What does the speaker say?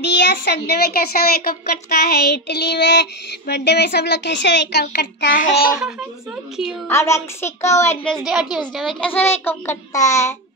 India Sunday में कैसा makeup करता है, इटली में मंडे में सब लोग कैसे मेकअप करता है। So cute. और मैक्सिको वेडनेसडे और ट्यूसडे में कैसे मेकअप करता है।